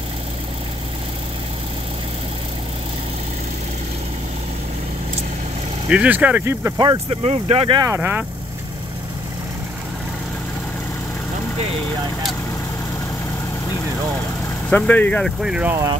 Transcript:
You just got to keep the parts that move dug out, huh? Someday I have to clean it all out. Someday you got to clean it all out.